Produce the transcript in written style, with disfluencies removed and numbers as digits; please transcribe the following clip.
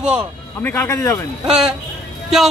আপনি কার কাছে যাবেন? হ্যাঁ।